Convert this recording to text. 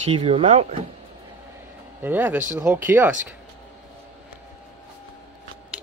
TV remote. And yeah, this is the whole kiosk.